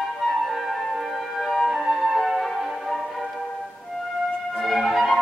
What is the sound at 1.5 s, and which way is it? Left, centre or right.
Music, centre.